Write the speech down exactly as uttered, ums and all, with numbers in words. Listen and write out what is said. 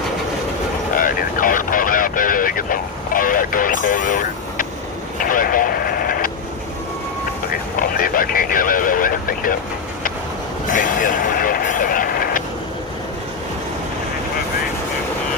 All right, need the car department out there to get some auto rack doors closed over. Correct. Okay, I'll see if I can't get them out of that way. Thank you. K C S four zero three seven nine.